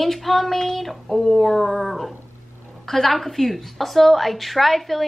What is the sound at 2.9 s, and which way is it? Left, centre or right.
A woman's voice, centre.